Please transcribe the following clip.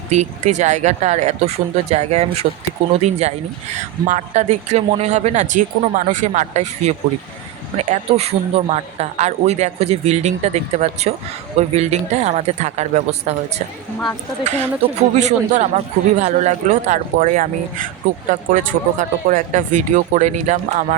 দেখতে জায়গাটা, আর এত সুন্দর জায়গায় আমি সত্যি কোনো দিন যাইনি। মাঠটা দেখলে মনে হবে না যে কোনো মানুষের মাঠটায় শুয়ে পড়ি, মানে এত সুন্দর মাঠটা। আর ওই দেখো যে বিল্ডিংটা দেখতে পাচ্ছ, ওই বিল্ডিংটায় আমাদের থাকার ব্যবস্থা হয়েছে। মাঠটা দেখে মনে তো খুবই সুন্দর, আমার খুবই ভালো লাগলো। তারপরে আমি টুকটাক করে ছোটোখাটো করে একটা ভিডিও করে নিলাম আমার।